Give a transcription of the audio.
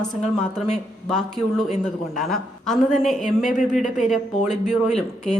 മാസങ്ങൾ മാത്രമേ ബാക്കിയുള്ളൂ എന്നതുകൊണ്ടാണ്. അന്ന് തന്നെ MA ബേബിയുടെ പേര് പോളിറ്റ് ബ്യൂറോയിലും K.